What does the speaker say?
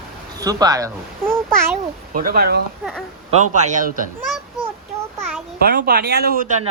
શું પાડે હું? હું પાડું. ફોટો પાડવો? પણ હું પાડી આલું તને. ફોટો પાડી. પણ હું પાડી આલું હું તને.